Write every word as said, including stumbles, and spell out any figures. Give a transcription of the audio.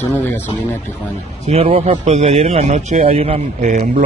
De gasolina de Tijuana. Señor Borja, pues de ayer en la noche hay una, eh, un bloqueo.